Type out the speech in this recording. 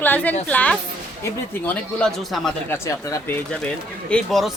Collagen plus. Everything, অনেকগুলা juice আমাদের কাছে আপনারা পেয়ে যাবেন। এই বড়।